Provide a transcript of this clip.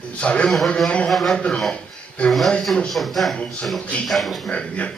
Sabemos lo que vamos a hablar, pero no. Pero una vez que los soltamos, se nos quitan los nervios.